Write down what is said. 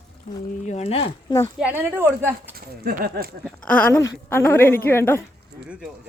അയ്യോ അണ്ണാ, അണ്ണനിട്ട് കൊടുക്ക. അണ്ണ പറയാ എനിക്ക് വേണ്ട.